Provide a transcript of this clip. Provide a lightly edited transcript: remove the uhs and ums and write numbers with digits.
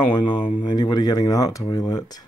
One, anybody getting that toilet?